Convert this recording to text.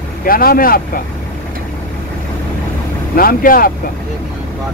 क्या नाम है आपका? नाम क्या है आपका?